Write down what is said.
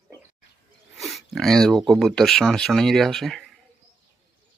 અહીંયા જુઓ, કબૂતર સણસણી રહ્યા છે.